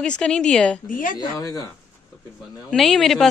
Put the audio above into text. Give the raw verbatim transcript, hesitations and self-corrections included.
इसका नहीं दिया है। दिया था। होगा तो फिर बना। नहीं, मेरे पास।